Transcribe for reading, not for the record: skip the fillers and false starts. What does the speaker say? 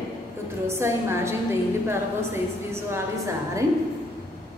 Eu trouxe a imagem dele para vocês visualizarem.